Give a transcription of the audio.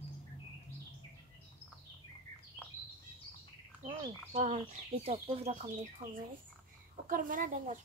Få han litt oppe, for da kan de komme hit. Og Karmen er den der.